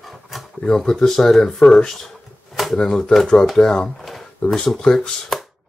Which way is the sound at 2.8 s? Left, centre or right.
Centre.